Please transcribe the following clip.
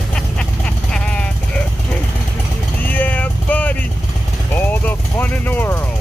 Yeah, buddy. All the fun in the world.